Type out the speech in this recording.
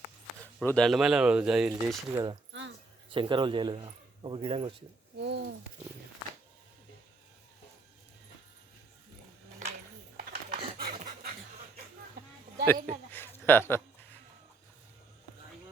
ఇప్పుడు దండమేళ చేసిరు కదా, శంకర్ వాళ్ళు చేయలేదా? అప్పుడు గిడంగా వచ్చింది. ఓ.